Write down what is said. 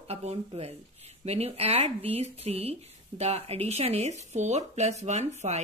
Upon 12. When you add these three, the addition is 4 plus 1 5.